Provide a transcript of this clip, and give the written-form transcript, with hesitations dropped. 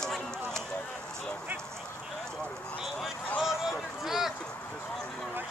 Started freshman year, he took the position from.